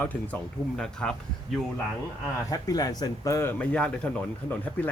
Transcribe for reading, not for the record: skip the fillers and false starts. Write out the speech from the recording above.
ถึง 2 ทุ่มนะครับ อยู่หลังแฮปปี้แลนด์เซ็นเตอร์ไม่ยากเลยถนนแฮปปี้แลนด์.